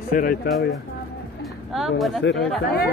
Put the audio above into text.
Buonasera Italia. Ah, buonasera.